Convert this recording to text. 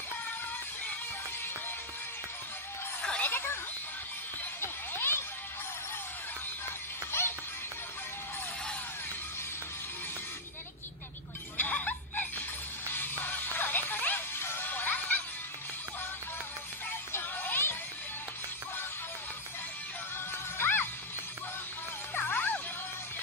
これでどう？えい。乱れ切った巫女に。これこれ、もらった。えい。